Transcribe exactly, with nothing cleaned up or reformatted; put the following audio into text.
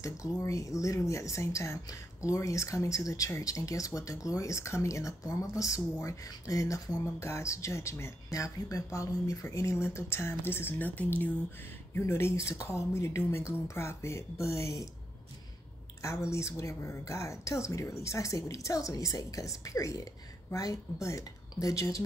The glory, literally at the same time, glory is coming to the church. And guess what? The glory is coming in the form of a sword and in the form of God's judgment. Now, if you've been following me for any length of time, this is nothing new. You know, they used to call me the doom and gloom prophet, but I release whatever God tells me to release. I say what he tells me to say, because period, right? But the judgment